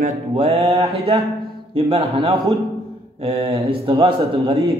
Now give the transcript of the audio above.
واحدة. يبقى أنا هناخد استغاثة الغريق.